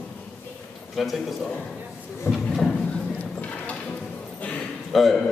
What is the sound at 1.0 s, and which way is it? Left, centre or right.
Speech, centre.